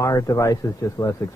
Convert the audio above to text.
Our device is just less expensive.